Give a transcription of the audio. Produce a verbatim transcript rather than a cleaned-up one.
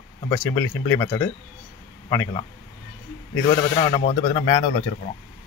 நம்ம simply simply method பண்ணிக்கலாம். இது வந்து பார்த்தீங்கன்னா நம்ம வந்து பார்த்தீங்கன்னா மேனுவல் வச்சுருக்கிறோம்.